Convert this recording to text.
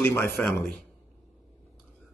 My family.